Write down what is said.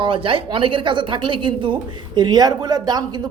পাওয়া যায়। অনেকের কাছে থাকলে কিন্তু রেয়ারগুলোর দাম কিন্তু।